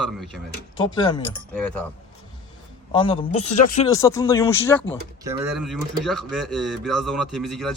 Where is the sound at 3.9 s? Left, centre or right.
Centre.